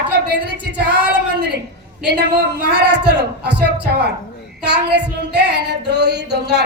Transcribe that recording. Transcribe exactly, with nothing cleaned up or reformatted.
అట్లా బెదిరించి చాలా మందిని. నిన్న మహారాష్ట్రలో అశోక్ చవాన్ కాంగ్రెస్ లో ఉంటే ఆయన ద్రోహి, దొంగ.